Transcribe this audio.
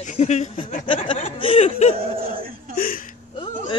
Ooh.